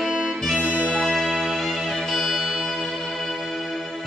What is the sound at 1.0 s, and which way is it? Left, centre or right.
Music, centre.